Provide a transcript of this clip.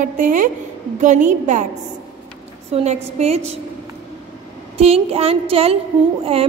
करते हैं? Gunny bags. So next page, think and tell who am.